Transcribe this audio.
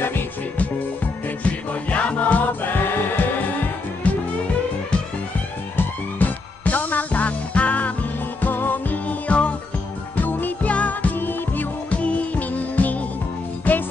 Amici e ci vogliamo bene. Donald Duck, amico mio, tu mi piaci più di Minnie. E